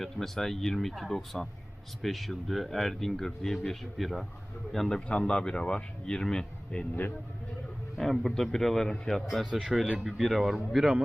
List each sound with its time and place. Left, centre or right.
0.0 s speech: centre
4.9 s speech: left
7.9 s speech: centre
9.5 s speech: centre
10.0 s speech: centre